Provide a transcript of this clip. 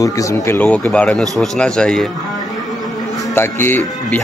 किस्म के लोगों के बारे में सोचना चाहिए ताकि।